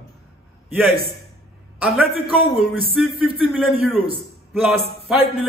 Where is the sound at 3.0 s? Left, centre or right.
Centre.